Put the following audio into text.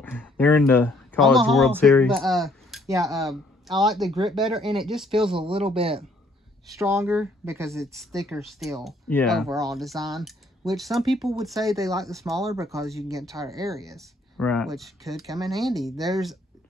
They're in the College World Series. But yeah, I like the grip better, and it just feels a little bit stronger because it's thicker steel overall design, which some people would say they like the smaller because you can get tighter areas. Right. Which could come in handy. There's